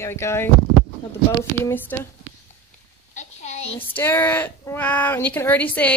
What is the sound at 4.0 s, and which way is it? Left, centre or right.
A woman's voice, centre.